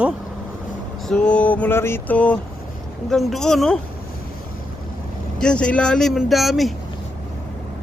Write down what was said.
So mula rito hanggang doon, no? Diyan sa ilalim, ang dami.